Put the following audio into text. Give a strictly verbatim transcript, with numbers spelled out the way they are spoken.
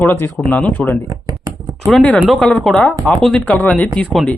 కూడా తీసుకుంటున్నాను చూడండి. చూడండి, రెండో కలర్ కూడా ఆపోజిట్ కలర్ అనేది తీసుకోండి.